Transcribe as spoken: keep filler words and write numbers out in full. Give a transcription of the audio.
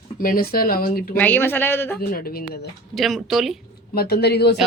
ಮೆಣಸ, ಲವಂಗ ಇಟ್ಕೊಂಡು. ಮ್ಯಾಗಿ ಮಸಾಲ ಯಾವ್ದದ? ಇದು ನಡುವಿಂದದ. ಜರ ತೋಲಿ. ಮತ್ತಂದ್ರೆ ಇದು ಒಂದ್.